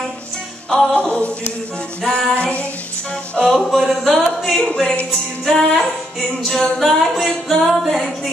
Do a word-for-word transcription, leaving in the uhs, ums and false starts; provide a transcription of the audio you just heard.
All through the night. Oh, what a lovely way to die in July with love and clean.